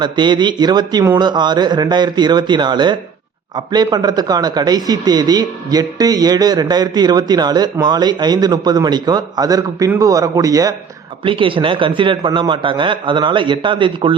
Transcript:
தேதி 23/6/2024. அப்ளை பண்ணுறதுக்கான கடைசி தேதி 8/7/2024 மாலை 5:30 மணிக்கும். அதற்கு பின்பு வரக்கூடிய அப்ளிகேஷனை கன்சிடர் பண்ண மாட்டாங்க. அதனால் 8ஆம் தேதிக்குள்ள.